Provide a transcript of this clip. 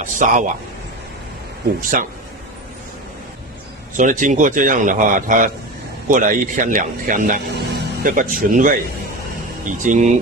纱网补上。所以经过这样的话，它过来一天两天呢，这个裙位已经。